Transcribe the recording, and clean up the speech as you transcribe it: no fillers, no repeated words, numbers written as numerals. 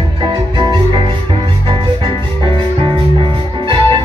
(no speech)